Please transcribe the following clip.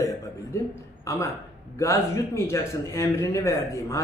Yapabildim. Ama gaz yutmayacaksın emrini verdiğim.